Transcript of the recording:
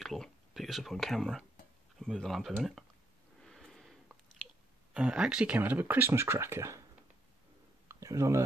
It'll pick us up on camera. Move the lamp a minute. Actually came out of a Christmas cracker. It was on a